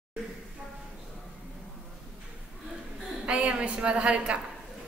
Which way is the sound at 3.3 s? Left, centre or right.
Right.